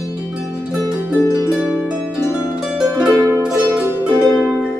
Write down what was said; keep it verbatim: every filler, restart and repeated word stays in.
(no speech)